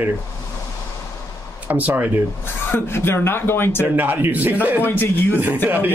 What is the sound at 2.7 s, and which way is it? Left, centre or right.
Speech, left.